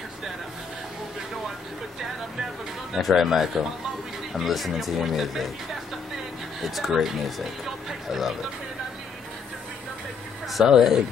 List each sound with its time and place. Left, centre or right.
2.9 s speech: centre
6.6 s speech: centre
10.5 s speech: centre